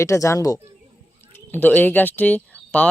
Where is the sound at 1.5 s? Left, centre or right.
Left.